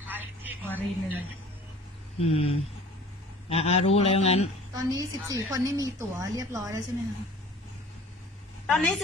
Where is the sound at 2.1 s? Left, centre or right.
Centre.